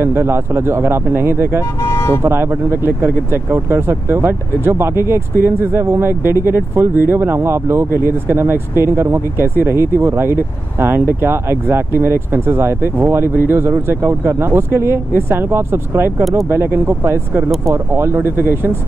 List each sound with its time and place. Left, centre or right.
0.0 s speech: right
1.9 s vehicle: left
2.2 s speech: right